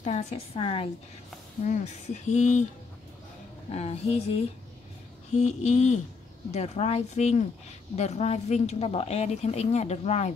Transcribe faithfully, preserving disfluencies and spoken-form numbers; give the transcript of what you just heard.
Ta sẽ xài um, he à, he gì? He is driving. Driving, chúng ta bỏ e đi thêm ing nha, drive.